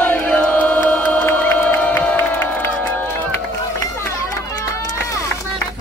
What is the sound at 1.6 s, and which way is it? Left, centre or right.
Crowd, left.